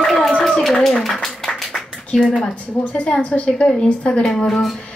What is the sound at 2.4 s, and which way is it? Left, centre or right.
A woman's voice, left.